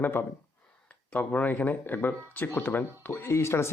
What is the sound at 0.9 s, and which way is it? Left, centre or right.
Speech, centre.